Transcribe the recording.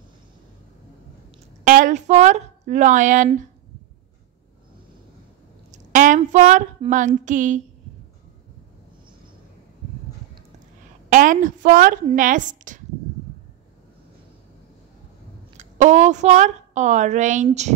L for lion. M for monkey. N for nest. O for orange.